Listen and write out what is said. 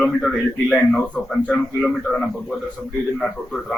Kilometre, LT line 995 kilometre અને બગવદર સબ ડિવિઝનના total.